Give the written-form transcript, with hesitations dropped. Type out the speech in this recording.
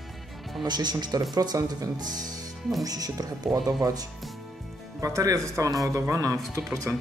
Mamy 64%, więc no musi się trochę poładować. Bateria została naładowana w 100%.